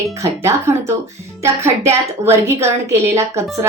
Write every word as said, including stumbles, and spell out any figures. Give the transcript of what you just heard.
एक खड्डा खणतो. त्या खड्ड्यात वर्गीकरण केलेला कचरा.